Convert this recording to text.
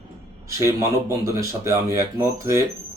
সেই মানববন্ধনের সাথে আমি একমত হয়ে।